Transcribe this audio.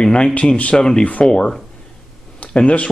1974, and this